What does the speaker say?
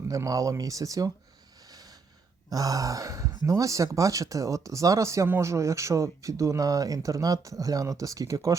Немало місяців. Ну ось, як бачите, от зараз я можу, якщо піду на інтернет, глянути, скільки коштує.